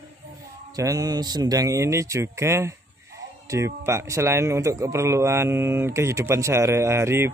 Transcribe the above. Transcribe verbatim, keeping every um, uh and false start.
Dan sendang ini juga dipak selain untuk keperluan kehidupan sehari-hari.